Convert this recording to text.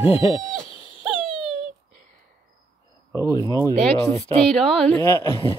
Holy moly! They actually stayed on. Yeah.